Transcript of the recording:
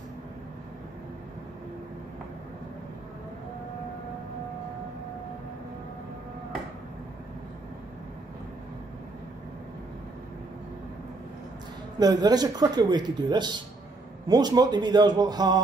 Now, there is a quicker way to do this. Most multimeters will have